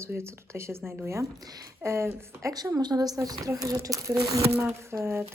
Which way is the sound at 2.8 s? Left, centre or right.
Right.